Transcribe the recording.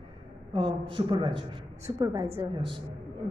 Supervisor. Supervisor. Yes.